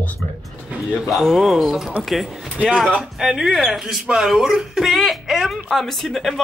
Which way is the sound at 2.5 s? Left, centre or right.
Right.